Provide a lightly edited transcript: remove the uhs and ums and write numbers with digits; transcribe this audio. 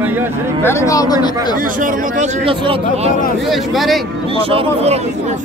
Bering oldi gitti. 5,5 tojikka so'rab turibdi. 5 bering. 5,5 so'rab turibdi.